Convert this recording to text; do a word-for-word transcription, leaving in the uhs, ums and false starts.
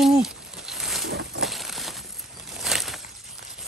นี่